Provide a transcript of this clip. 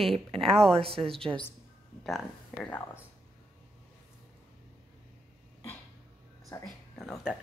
And Alice is just done. Here's Alice. Sorry, I don't know if that